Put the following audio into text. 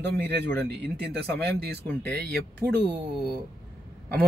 మీరే చూడండి. ఇంత ఇంత సమయం తీసుకుంటే ఎప్పుడు అమౌంట్.